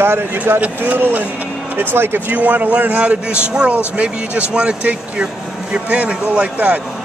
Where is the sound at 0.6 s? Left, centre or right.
Right.